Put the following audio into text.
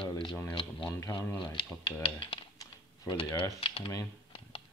He's only open one terminal. I put the, for the earth, I mean.